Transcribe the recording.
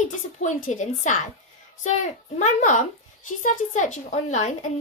Disappointed and sad. So my mum, she started searching online and